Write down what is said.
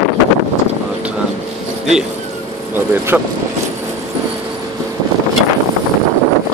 But yeah, not a bad trip.